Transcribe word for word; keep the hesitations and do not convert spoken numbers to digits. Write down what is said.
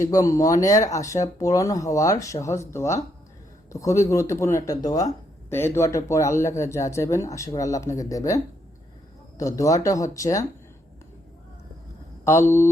শিখব মনের আশা পূরণ হওয়ার সহজ দোয়া। তো খুবই গুরুত্বপূর্ণ একটা দোয়া। তো এই দোয়াটার পর আল্লাহ কাছে যা চাইবেন আশা করি আল্লাহ আপনাকে দেবে। তো দোয়াটা হচ্ছে।